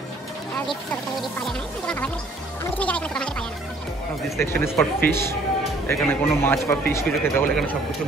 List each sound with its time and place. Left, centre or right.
1.4 s a man's voice: centre